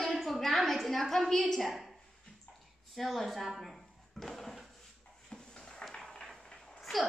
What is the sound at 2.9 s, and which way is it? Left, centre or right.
Speech, centre.